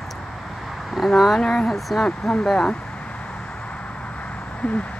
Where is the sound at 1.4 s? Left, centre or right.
Centre.